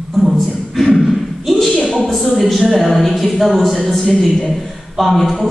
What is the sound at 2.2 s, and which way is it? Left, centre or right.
A man's voice, centre.